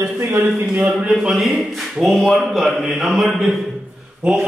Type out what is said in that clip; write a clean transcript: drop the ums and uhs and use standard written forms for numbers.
त्यस्तै गरी तिमीहरूले पनि होमवर्क गर्ने। Number home.